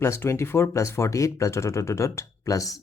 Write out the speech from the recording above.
plus 24 plus 48 plus dot dot dot dot plus.